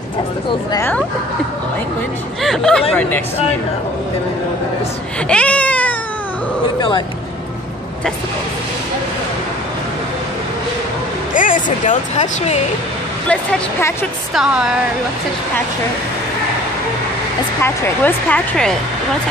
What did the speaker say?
Testicles now? Language. Right next to you. Ew. What do you feel like? Testicles. Ew, so don't touch me. Let's touch Patrick Star. We want to touch Patrick. That's Patrick. Where's Patrick? We want to